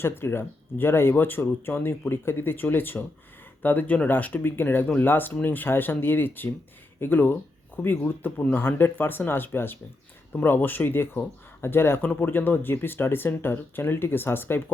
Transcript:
ছাত্রীরা যারা এবছর উচ্চ মাধ্যমিক পরীক্ষা দিতে চলেছ, তাদের জন্য রাষ্ট্রবিজ্ঞানের একদম last morning suggestion দিয়ে দিচ্ছি। এগুলো খুবই গুরুত্বপূর্ণ, 100% আসবে আসবে, তোমরা অবশ্যই দেখো। আর যারা এখনও পর্যন্ত JP study centre চ্যানেলটিকে সাবস্ক্রাইব